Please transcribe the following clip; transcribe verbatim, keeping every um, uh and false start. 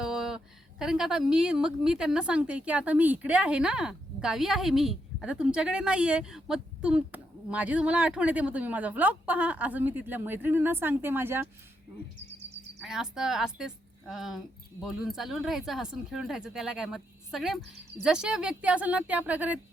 कारण का आता मी मग मी त्यांना सांगते की आता मी इकडे आहे ना, गावी आहे मी, आता तुमच्याकडे नाही आहे. मग तुम माझी तुम्हाला आठवण येते, मग तुम्ही माझा व्लॉग पहा, असं मी तिथल्या मैत्रिणींना सांगते माझ्या. आणि असतं असतेच अं, बोलून चालून राहायचं, हसून खेळून राहायचं, त्याला काय. मग सगळे जसे व्यक्ती असेल ना त्या प्रकारे.